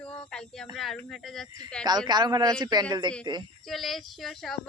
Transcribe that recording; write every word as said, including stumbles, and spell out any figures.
কালকে আমরা আড়ংঘাটা যাচ্ছি। কালকে আড়ংঘাটা যাচ্ছি প্যান্ডেল দেখতে। চলে এসো সবাই।